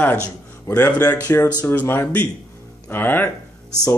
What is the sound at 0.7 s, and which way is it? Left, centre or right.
A man's voice, left.